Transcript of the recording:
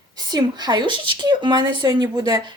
Всім хаюшечки! У мене сьогодні буде